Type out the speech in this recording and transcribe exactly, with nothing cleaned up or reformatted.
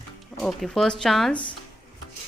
Okay, first chance.